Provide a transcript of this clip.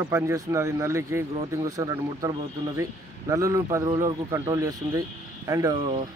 పనిచేస్తుంది. అది నల్లికి గ్రోతింగ్ వస్తుంది, 2 ముడతలు పోతున్నది. నల్లులు 10 రోజుల వరకు కంట్రోల్ చేస్తుంది. అండ్.